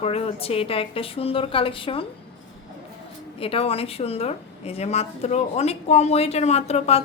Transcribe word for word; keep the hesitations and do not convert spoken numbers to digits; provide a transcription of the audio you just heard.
পরে হচ্ছে এটা একটা সুন্দর কালেকশন, এটাও অনেক সুন্দর। এই যে মাত্র অনেক কম ওয়েটের, মাত্র পাঁচ।